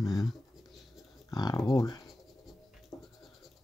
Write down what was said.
Man. At all.